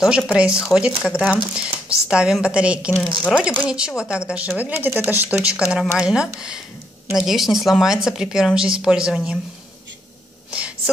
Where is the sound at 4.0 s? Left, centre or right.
Centre.